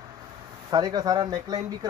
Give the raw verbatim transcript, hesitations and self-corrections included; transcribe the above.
सारे का सारा नेकलाइन भी।